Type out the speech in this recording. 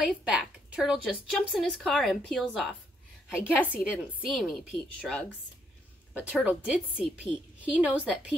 Wave back. Turtle just jumps in his car and peels off. I guess he didn't see me, Pete shrugs. But Turtle did see Pete. He knows that Pete